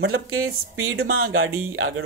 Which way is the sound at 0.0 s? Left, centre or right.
Right.